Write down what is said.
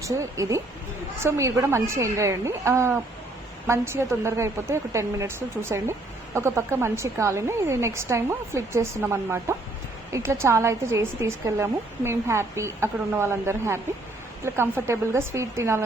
ఇది. సో మీరు కూడా మంచిగా ఎంజాయ్ చేయండి. మంచిగా తొందరగా అయిపోతే ఒక 10 మినిట్స్లో చూసేయండి. ఒక పక్క మంచి కాలిన ఇది next time flip చేస్తున్నాం అనమాట. ఇట్లా చాలా అయితే చేసి తీసుకెళ్ళాము. మేము హ్యాపీ, అక్కడ ఉన్న వాళ్ళందరూ హ్యాపీ. ఇట్లా కంఫర్టబుల్గా స్వీట్ తినాలి.